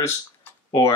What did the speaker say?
Or